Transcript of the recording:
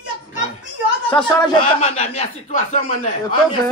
Se a senhora ajeitar... Ah, mané, minha situação, mané. Eu tô vendo.